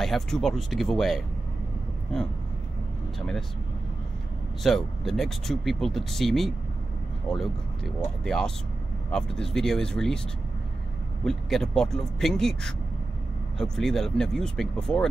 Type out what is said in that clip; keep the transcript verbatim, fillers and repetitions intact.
I have two bottles to give away. Oh, tell me this. So, the next two people that see me, or look, the, the arse, after this video is released, will get a bottle of pink each. Hopefully they'll have never used pink before.